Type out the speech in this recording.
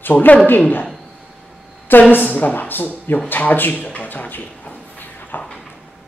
所认定的真实干嘛是有差距的，有差距的。好。